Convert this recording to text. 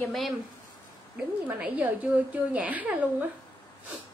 Giùm em. Đứng gì mà nãy giờ chưa nhả ra luôn á.